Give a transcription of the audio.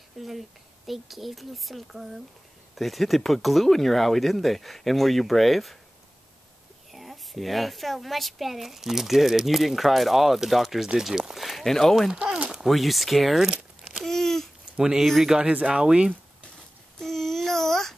And then they gave me some glue. They did. They put glue in your owie, didn't they? And were you brave? Yes. Yeah. I felt much better. You did. And you didn't cry at all at the doctor's, did you? And Owen, were you scared when Avery got his owie? No.